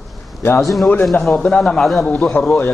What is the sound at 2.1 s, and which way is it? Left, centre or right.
Speech, left.